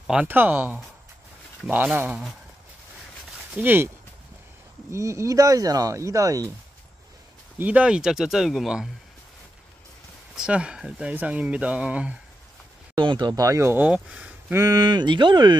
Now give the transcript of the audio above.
많다. 많아. 이게 이다이잖아. 이다이. 이다이 짝저짝이구만. 자, 일단 이상입니다. 더 봐요. 이거를.